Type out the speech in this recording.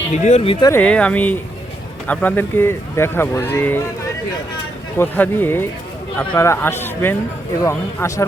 ভিডিওর ভিতরে আমি আপনাদেরকে দেখাবো যে কোথা দিয়ে আপনারা আসবেন এবং আসার।